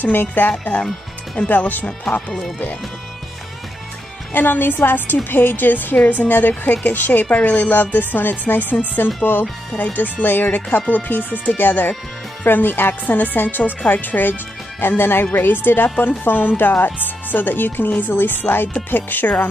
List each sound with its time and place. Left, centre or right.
0.0 s speech: left
4.3 s speech: left